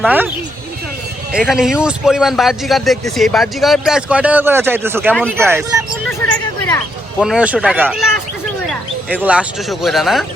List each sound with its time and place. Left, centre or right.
0.0 s speech: centre
1.3 s speech: centre
7.2 s speech: centre